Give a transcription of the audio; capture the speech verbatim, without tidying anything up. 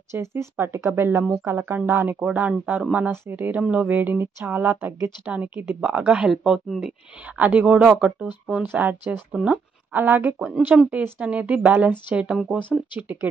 వచ్చేసి స్ఫటిక బెల్లము, కలకండ అని కూడా అంటారు. మన శరీరంలో వేడిని చాలా తగ్గించడానికి ఇది బాగా హెల్ప్ అవుతుంది. అది కూడా ఒక two spoons add చేస్తున్నా. అలాగే కొంచెం టేస్ట్ అనేది బ్యాలెన్స్ చేయటం కోసం చిటికెడు.